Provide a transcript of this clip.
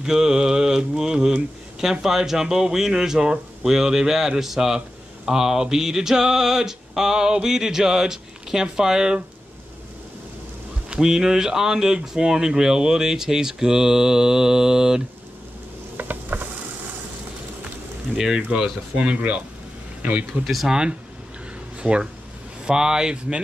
Good. Campfire jumbo wieners, or will they rather suck? I'll be the judge, I'll be the judge. Campfire wieners on the Foreman grill, will they taste good? And there it goes, the Foreman grill. And we put this on for 5 minutes.